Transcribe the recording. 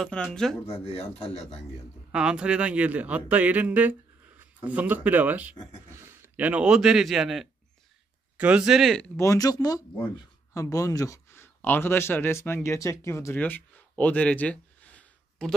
Amca? Buradan değil, Antalya'dan geldim. Ha, Antalya'dan geldi. Hatta elinde fındık bile var. Yani o derece yani. Gözleri boncuk mu? Boncuk. Ha, boncuk. Arkadaşlar resmen gerçek gibi duruyor. O derece. Burada.